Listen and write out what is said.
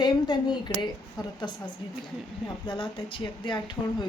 Same त्यांनी इकडे परत तसाच घेतला, म्हणजे आपल्याला त्याची अगदी आठवण होईल.